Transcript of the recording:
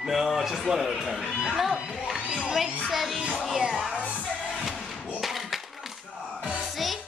No, just one at a time. No, it makes it easier. See?